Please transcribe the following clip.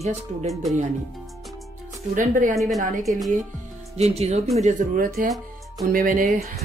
है student biryani. Student biryani बनाने के लिए जिन चीज़ों की मुझे ज़रूरत है उनमें मैंने